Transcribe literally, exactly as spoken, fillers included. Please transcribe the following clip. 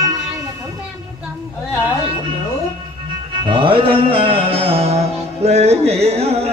Khởi thân lễ nghĩa.